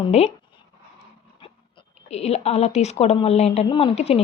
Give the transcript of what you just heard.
ఇలా అలా తీసుకోవడం వల్ల ఏంటంటే మనకి ఫినిషింగ్.